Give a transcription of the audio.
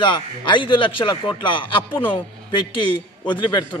5 లక్షల కోట్ల అప్పును పెట్టి వదిలిపెడుతున్నారు.